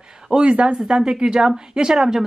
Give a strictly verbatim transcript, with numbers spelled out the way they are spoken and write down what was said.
O yüzden sizden tek ricam Yaşar amcamı